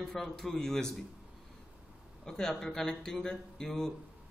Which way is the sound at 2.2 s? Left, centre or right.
Centre.